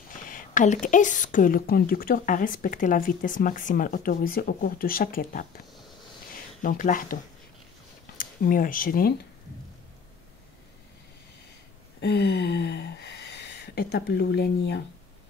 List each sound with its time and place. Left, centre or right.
0.2 s a woman's voice: left
6.6 s a woman's voice: left
8.2 s speech: left
12.0 s speech: left